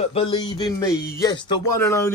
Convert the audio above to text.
Believe in Me. Yes, the one and only.